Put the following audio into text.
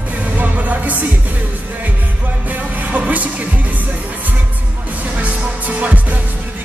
But I can see it clear as day. Right now, I wish you could hear you say I drink too much and I smoke too much. That's really.